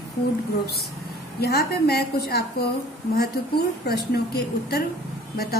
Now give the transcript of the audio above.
Food groups. यहाँ पे मैं कुछ आपको महत्वपूर्ण प्रश्नों के उत्तर बता।